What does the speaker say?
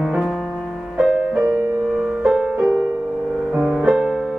(no speech)